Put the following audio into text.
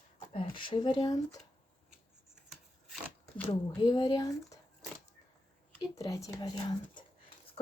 Перший варіант, другий варіант і третій варіант.